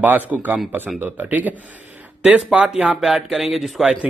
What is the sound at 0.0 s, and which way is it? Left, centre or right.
Speech, right.